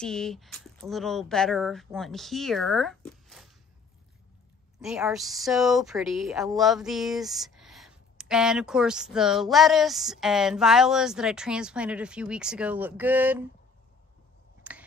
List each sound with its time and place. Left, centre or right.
0.0 s speech: centre
3.1 s a sound: centre
4.8 s speech: centre
14.7 s finger snapping: centre